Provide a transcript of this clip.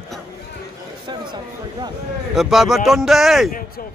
Babatunde!